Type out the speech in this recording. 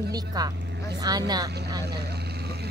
Ka. Inana, inana.